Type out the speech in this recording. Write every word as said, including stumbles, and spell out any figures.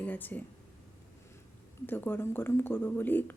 গেছে। তো গরম গরম করবো বলি।